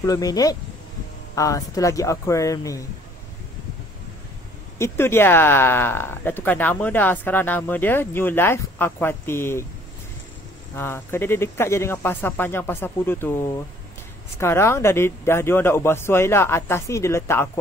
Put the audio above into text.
Minit. Satu lagi aquarium ni. Itu dia. Dah tukar nama dah. Sekarang nama dia New Life Aquatic. Kedai dia dekat je dengan Pasar Panjang, Pasar Pudu tu. Sekarang dah dia orang dah ubah suai lah. Atas ni dia letak.